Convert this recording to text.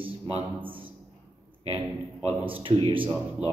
Months, and almost 2 years of